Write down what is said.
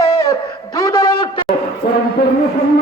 দুধ।